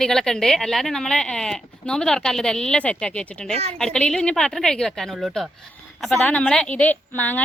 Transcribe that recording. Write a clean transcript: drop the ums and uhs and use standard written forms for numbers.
കളൊക്കെ ഉണ്ട്. അല്ലാതെ നമ്മളെ നോമ്പ് തുറക്കാനുള്ളത് എല്ലാം സെറ്റാക്കി വെച്ചിട്ടുണ്ട്. അടുക്കളയിൽ ഇനി പാത്രം കഴുകി വെക്കാനുള്ളൂ കേട്ടോ. അപ്പൊ അതാ നമ്മളെ ഇത് മാങ്ങ.